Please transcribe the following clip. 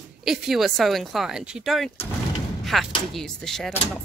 If you were so inclined. You don't have to use the shed. I'm not